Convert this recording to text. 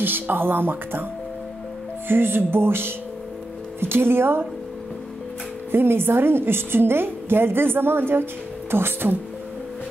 Şiş ağlamaktan. Yüzü boş. Ve geliyor ve mezarın üstünde geldiği zaman diyor ki dostum.